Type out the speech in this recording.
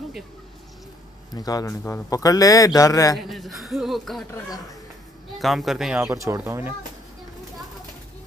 निकालो निकालो, पकड़ ले, डर रहा है। वो काट रहा था। काम करते हैं, यहाँ पर छोड़ता हूँ इन्हें।